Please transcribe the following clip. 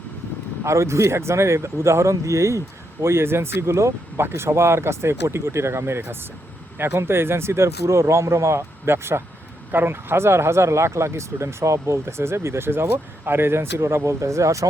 আর ওই দুই একজনের উদাহরণ দিয়েই ওই এজেন্সিগুলো বাকি সবার কাছ থেকে কোটি কোটি টাকা মেরে খাচ্ছে। এখন তো এজেন্সিদের পুরো রমরমা ব্যবসা, কারণ হাজার হাজার লাখ লাখ স্টুডেন্ট সব বলতেছে যে বিদেশে যাব, আর এজেন্সির ওরা বলতেছে আর।